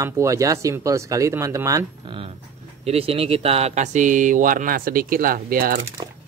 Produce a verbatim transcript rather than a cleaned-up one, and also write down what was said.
Lampu aja, simple sekali teman-teman. Nah, jadi sini kita kasih warna sedikit lah biar.